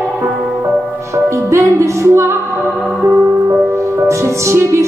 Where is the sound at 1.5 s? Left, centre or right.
Right.